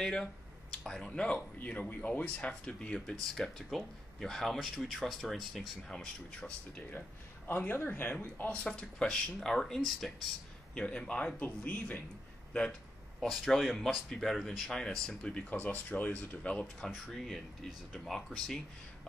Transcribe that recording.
Data? I don't know. We always have to be a bit skeptical. How much do we trust our instincts and how much do we trust the data? On the other hand, we also have to question our instincts. Am I believing that Australia must be better than China simply because Australia is a developed country and is a democracy?